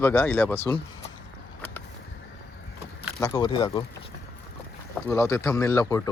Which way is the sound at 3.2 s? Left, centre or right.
Centre.